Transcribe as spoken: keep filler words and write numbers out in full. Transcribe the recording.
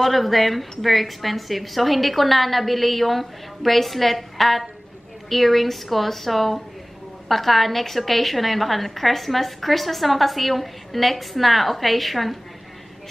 Both of them, very expensive. So, hindi ko na nabili yung bracelet at earrings ko. So, baka next occasion na yun. Baka Christmas. Christmas naman kasi yung next na occasion.